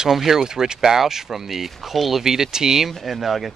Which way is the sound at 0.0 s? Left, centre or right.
Centre.